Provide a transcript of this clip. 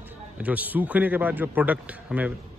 जो सूखने के बाद जो प्रोडक्ट हमें।